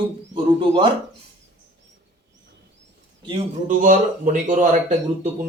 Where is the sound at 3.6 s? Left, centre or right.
Right.